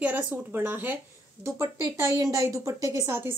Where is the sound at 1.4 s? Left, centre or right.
Right.